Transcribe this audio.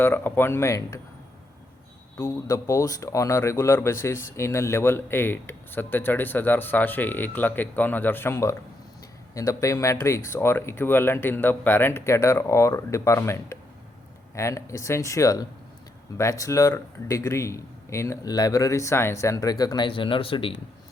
Appointment to the post on a regular basis in a level 8, 47,600, 1,51,100 in the pay matrix or equivalent in the parent cadre or department. An essential bachelor degree in library science and recognized university.